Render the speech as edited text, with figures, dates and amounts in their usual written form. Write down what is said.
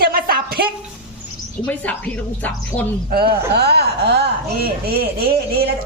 จะมาสับพริก กูไม่สับพริกแล้วกูสับคน เออเออเออ ดีดีดีดีแล้ว